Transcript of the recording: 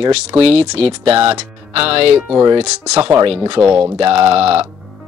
Squeeze is that I was suffering from the